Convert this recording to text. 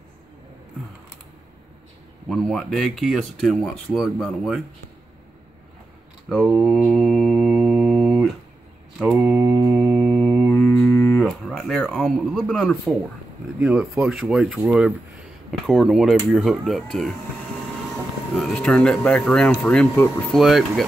1 watt dead key. That's a 10 watt slug, by the way. Oh, right there, almost a little bit under 4. You know, it fluctuates whatever, according to whatever you're hooked up to. Just turn that back around for input reflect. We got